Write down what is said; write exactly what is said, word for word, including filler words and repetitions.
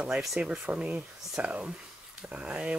A lifesaver for me, so I